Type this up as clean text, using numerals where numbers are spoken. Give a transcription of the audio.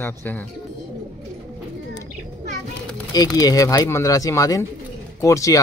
हिसाब से हैं। एक ये है भाई मद्रासी मादिन कोरची।